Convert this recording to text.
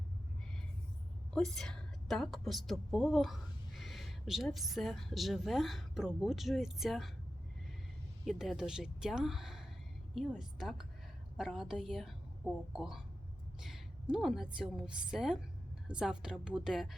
Ось так поступово вже все живе, пробуджується, іде до життя і ось так радує око. Ну, а на цьому все. Завтра буде.